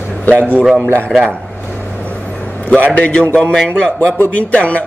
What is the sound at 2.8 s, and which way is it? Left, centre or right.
Speech, left.